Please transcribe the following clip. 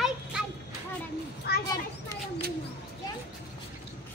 કેમ?